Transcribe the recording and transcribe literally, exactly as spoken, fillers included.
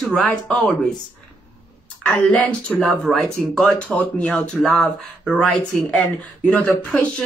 To write always. I learned to love writing. God taught me how to love writing. And, you know, the precious